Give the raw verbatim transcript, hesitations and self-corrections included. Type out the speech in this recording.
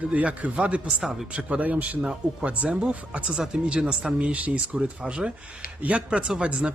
Jak wady postawy przekładają się na układ zębów, a co za tym idzie na stan mięśni i skóry twarzy? Jak pracować z